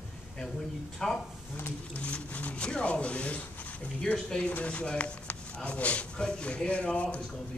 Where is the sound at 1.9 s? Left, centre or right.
Left.